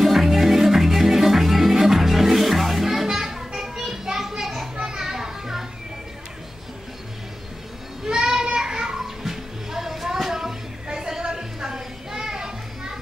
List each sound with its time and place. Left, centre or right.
0.0 s music: centre
4.7 s children playing: centre
8.1 s child singing: centre
8.9 s music: centre